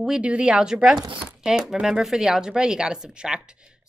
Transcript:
We do the algebra. Okay, remember for the algebra, you got to subtract.